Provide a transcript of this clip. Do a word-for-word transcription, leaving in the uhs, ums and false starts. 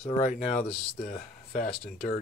So right now this is the fast and dirty.